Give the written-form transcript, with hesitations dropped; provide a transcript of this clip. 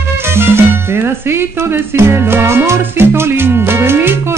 Pedacito de cielo, amorcito lindo de mi corazón.